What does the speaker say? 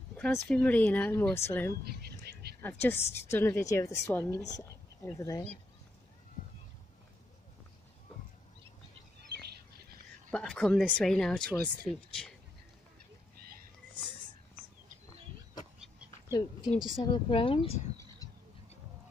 Crosby Marina in Waterloo. I've just done a video of the swans over there. But I've come this way now towards the beach. So you can just have a look around.